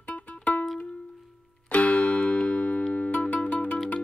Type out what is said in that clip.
(no speech)